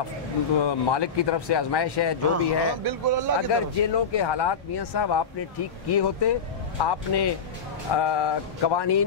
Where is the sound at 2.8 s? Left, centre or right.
Right.